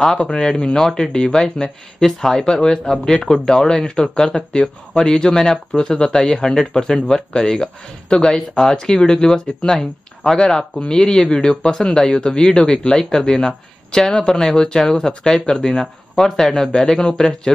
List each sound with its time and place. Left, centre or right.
0.2 s speech: centre